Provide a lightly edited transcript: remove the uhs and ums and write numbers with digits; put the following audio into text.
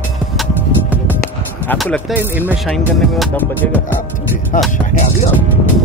आपको लगता है इनमें शाइन करने में दम बचेगा? हाँ, शाइन अभी।